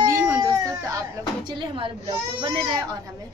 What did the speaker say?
ली हूँ दोस्तों। तो आप लोग को चलिए हमारे ब्लॉग को बने रहे और हमें।